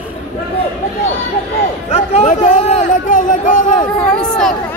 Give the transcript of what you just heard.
Let go of that, let go, let go of that. Her arm is stuck.